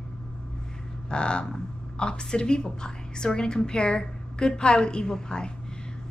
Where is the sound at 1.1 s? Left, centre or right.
Left.